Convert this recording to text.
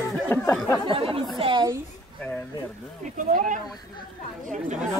Ne avevi sei. Verde. Che colore?